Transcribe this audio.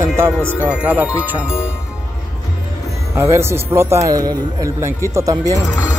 Centavos cada ficha. A ver si explota el blanquito también.